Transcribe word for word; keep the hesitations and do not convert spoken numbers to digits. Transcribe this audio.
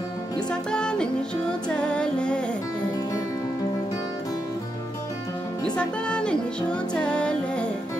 Ngisacela ningishuthele, ngisacela ningishuthele.